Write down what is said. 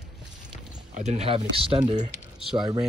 I didn't have an extender, so I ran